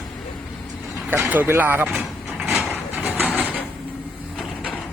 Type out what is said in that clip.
แคทเทอร์พิลล่าครับ